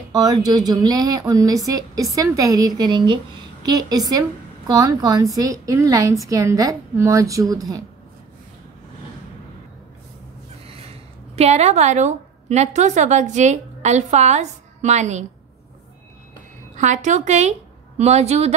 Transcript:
और जो जुमले हैं उनमें से इस्म तहरीर करेंगे कि इस्म कौन कौन से इन लाइंस के अंदर मौजूद हैं। प्यारा ॿारो, नथो सबक जे अल्फाज़ मानी। हाथों कई मौजूदा।